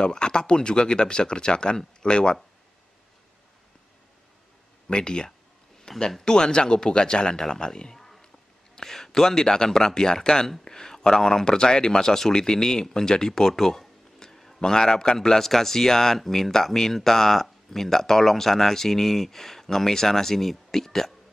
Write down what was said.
Apapun juga kita bisa kerjakan lewat media. Dan Tuhan sanggup buka jalan dalam hal ini. Tuhan tidak akan pernah biarkan orang-orang percaya di masa sulit ini menjadi bodoh. Mengharapkan belas kasihan, minta-minta, minta tolong sana sini, ngemis sana sini. Tidak.